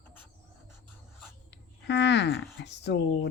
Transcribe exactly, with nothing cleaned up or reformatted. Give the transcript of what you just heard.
ห้าศูนย์